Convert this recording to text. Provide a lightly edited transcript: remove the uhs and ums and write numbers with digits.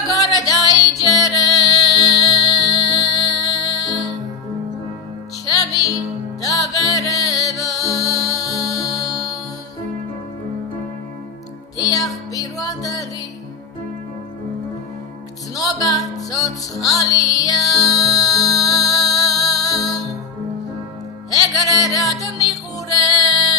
როგორ დაიჯერე ჩემი დაბერება. დიახ, პირვანდელი გრძნობა ცოცხალია, ეგრე რად მიყურე.